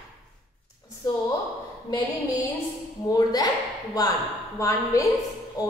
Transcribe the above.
So many means more than one. One means